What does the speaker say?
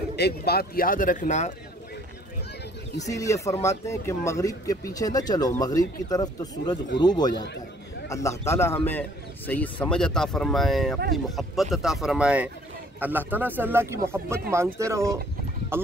एक बात याद रखना, इसीलिए फरमाते हैं कि मगरिब के पीछे न चलो, मगरिब की तरफ तो सूरज गुरूब हो जाता है। अल्लाह ताला हमें सही समझ अता फरमाए, अपनी मोहब्बत अता फरमाए। अल्लाह ताला से अल्लाह की मोहब्बत मांगते रहो।